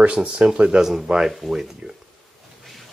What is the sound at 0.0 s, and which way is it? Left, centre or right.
Speech, right.